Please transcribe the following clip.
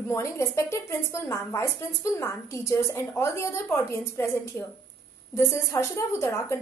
Good morning, respected Principal Ma'am, Vice Principal Ma'am, teachers and all the other Porpians present here. This is Harshita Bhutada,